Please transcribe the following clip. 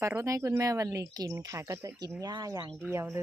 ปะรดให้คุณแม่วันลีกินค่ะ ก็จะกินหญ้าอย่างเดียวเลย